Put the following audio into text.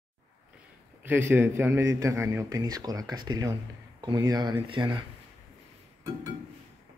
Residencial Mediterráneo, Peníscola, Castellón, Comunidad Valenciana.